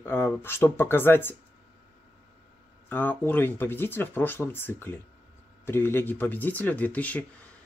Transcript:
Чтобы показать уровень победителя в прошлом цикле. Привилегии победителя в 2000.